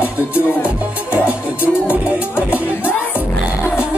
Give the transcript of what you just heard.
To do, got to do with it, baby.